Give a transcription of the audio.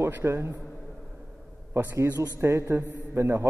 Vorstellen, was Jesus täte, wenn er